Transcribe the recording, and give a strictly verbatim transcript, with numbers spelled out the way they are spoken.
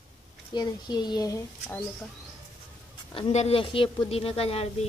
ये देखिए, ये है आलू का। अंदर देखिए पुदीने का झाड़ भी।